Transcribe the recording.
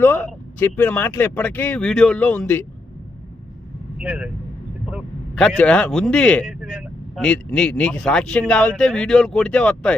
చెప్పిన మాటలు ఇప్పటికీ వీడియోల్లో ఉంది. ఉంది. నీకు సాక్ష్యం కావాలితే వీడియోలు కొడితే వస్తాయి.